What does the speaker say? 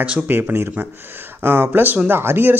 டேக்ஸும் பே பண்ணியிருப்பேன். ப்ளஸ் வந்து அரியர்.